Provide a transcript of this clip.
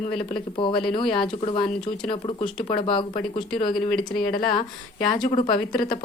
వెలుపలికి పోవలెను. యాజకుడు వానిని చూచినప్పుడు కుష్టి పొడ బాగుపడి కుష్టి రోగిని విడిచిన ఎడల యాజకుడు పవిత్రత.